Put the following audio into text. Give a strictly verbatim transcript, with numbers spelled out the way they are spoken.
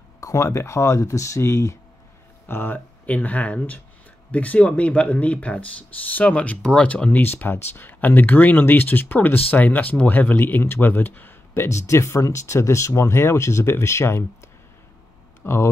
Quite a bit harder to see uh, in hand. But you can see what I mean about the knee pads. So much brighter on these pads. And the green on these two is probably the same. That's more heavily inked weathered. But it's different to this one here, which is a bit of a shame. Oh,